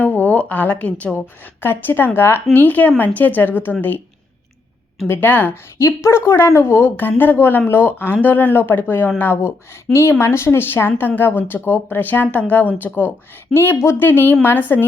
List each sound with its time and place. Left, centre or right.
0.0 s a woman's voice: left
5.0 s speech: left
5.7 s a woman's voice: left